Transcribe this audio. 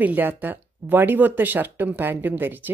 ഇല്ലാത്ത വടിവൊത്ത ഷർട്ടും പാന്റും ധരിച്ച്.